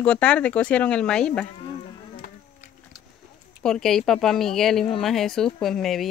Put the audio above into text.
Algo tarde cocieron el maíz, va. Porque ahí papá Miguel y mamá Jesús pues me